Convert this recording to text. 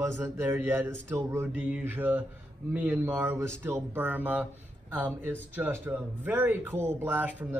Wasn't there yet. It's still Rhodesia. Myanmar was still Burma. It's just a very cool blast from the